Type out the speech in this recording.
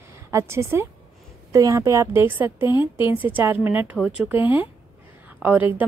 अच्छे से। तो यहाँ पे आप देख सकते हैं 3 से 4 मिनट हो चुके हैं और एकदम।